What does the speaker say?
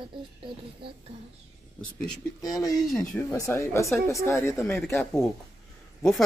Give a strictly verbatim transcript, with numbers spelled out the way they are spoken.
Todos, todos na caixa. Os peixes bitela aí, gente, viu? Vai sair, vai sair pescaria também daqui a pouco. Vou fazer.